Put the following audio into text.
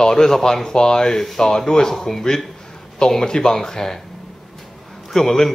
ต่อด้วยสะพานควาย ต่อด้วยสุขุมวิทตรงมาที่บางแค เพื่อมาเล่น